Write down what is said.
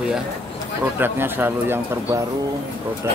Ya. Produknya selalu yang terbaru, produk.